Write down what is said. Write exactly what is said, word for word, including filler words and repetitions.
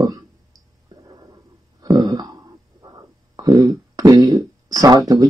Ke ke sa ke.